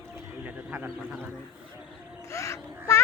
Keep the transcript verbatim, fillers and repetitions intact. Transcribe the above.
এগুলো তো থাকার কথা না।